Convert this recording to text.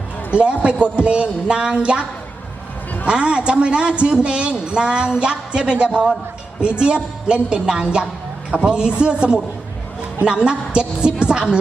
แล้วไปกดเพลงนางยักษ์ จำไว้นะชื่อเพลง นางยักษ์เจี๊ยบเบญจพรพี่เจี๊ยบเล่นเป็นนางยักษ์ ครับผม ผีเสื้อสมุทร น้ำหนัก73